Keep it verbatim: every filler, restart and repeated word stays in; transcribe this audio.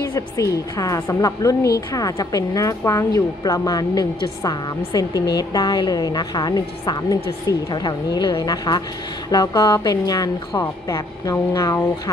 ยี่สิบสี่ ค่ะสำหรับรุ่นนี้ค่ะจะเป็นหน้ากว้างอยู่ประมาณ หนึ่งจุดสาม เซนติเมตรได้เลยนะคะ หนึ่งจุดสาม หนึ่งจุดสี่ แถวๆนี้เลยนะคะ แล้วก็เป็นงานขอบแบบเงาๆค่ะ